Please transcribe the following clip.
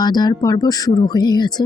খাওয়া দাওয়ার পর্ব শুরু হয়ে গেছে।